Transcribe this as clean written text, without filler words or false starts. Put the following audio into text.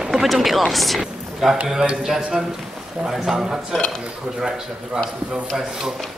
Hope I don't get lost. Good afternoon, ladies and gentlemen. My name is Alan Hudson. I'm the co-director of the Glasgow Film Festival.